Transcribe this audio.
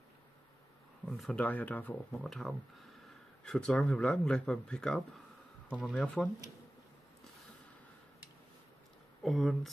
Und von daher darf er auch mal was haben. Ich würde sagen, wir bleiben gleich beim Pickup. Haben wir mehr von. Und